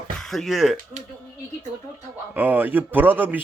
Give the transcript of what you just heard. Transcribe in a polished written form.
이게 그래도 이게 더 좋다고. 이게 브라더.